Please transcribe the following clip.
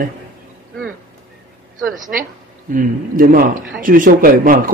うん。そうですね。うん。で、まあ、中小会、まあ、